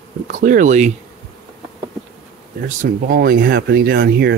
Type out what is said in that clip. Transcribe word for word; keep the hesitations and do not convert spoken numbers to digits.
But clearly, there's some balling happening down here.